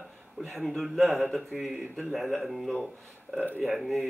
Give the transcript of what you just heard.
والحمد لله هذا كيدل على انه يعني.